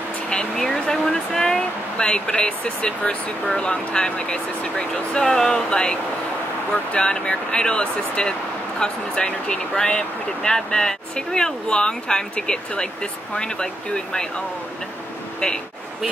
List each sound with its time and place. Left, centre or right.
0.3 s speech: centre
15.4 s speech: centre